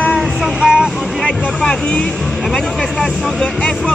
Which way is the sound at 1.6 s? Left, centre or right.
Centre.